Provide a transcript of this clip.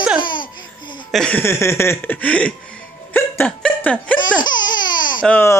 Hetta, hetta, hetta. Oh.